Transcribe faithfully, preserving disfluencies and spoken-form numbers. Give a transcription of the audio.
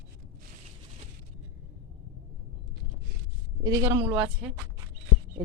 এদিকে আরো মূলো আছে।